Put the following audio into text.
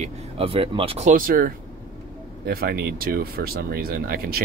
a very much closer if I need to for some reason. I can change.